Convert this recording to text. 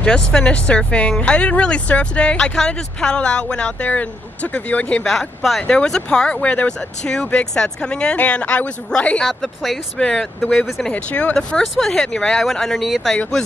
Just finished surfing. I didn't really surf today. I kind of just paddled out, went out there and took a view and came back. But there was a part where there was two big sets coming in and I was right at the place where the wave was gonna hit you. The first one hit me, right? I went underneath. I was